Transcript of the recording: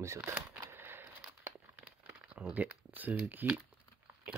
むしろった。で、次。